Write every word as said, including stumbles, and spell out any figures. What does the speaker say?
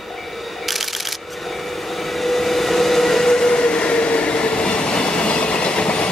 (no speech)